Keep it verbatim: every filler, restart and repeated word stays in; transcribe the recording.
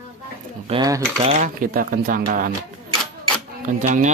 Oke, sudah kita kencangkan. Kencangnya.